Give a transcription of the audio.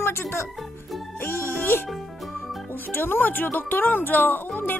Acıdı. Ay. Of, canım acıyor doktor amca.